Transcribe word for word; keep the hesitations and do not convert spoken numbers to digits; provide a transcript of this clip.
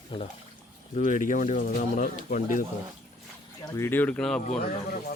അടാ, ഇത് മേടിക്കാൻ വേണ്ടി വന്നത്. നമ്മുടെ വണ്ടി നിൽക്കണം. വീഡിയോ എടുക്കണ അബുവാണ് കേട്ടോ, അബു.